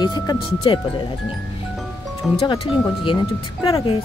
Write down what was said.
얘 색감 진짜 예뻐져요. 나중에 종자가 틀린 건지 얘는 좀 특별하게.